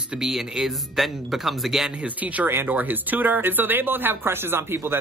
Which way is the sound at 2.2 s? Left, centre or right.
Right.